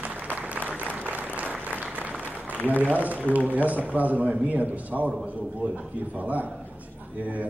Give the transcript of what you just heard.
E, aliás, essa frase não é minha, é do Sauro, mas eu vou aqui falar.